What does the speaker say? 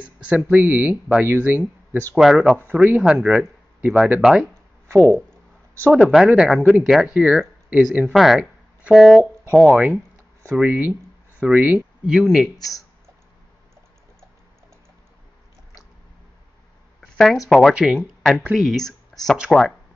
Simply by using the square root of 300 divided by 4. So the value that I'm going to get here is in fact 4.33 units. Thanks for watching and please subscribe.